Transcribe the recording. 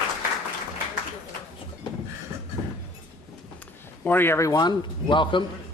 Morning, everyone. Welcome.